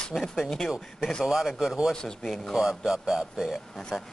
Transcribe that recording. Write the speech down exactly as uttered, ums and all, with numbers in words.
Smith and you, there's a lot of good horses being carved up out there. That's right.